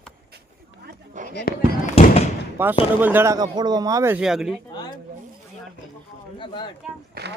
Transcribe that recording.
પાછો ડબલ ધડાકા ફોડવામાં આવે છે આગળ.